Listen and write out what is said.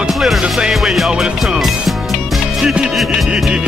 Clitter the same way, y'all, with his tongue.